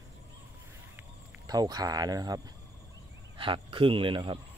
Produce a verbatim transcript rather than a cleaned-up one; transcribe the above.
เท่าขาแล้วนะครับ หักครึ่งเลยนะครับ